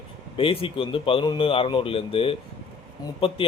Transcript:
பேசிக் வந்து 11,600லேருந்து முப்பத்தி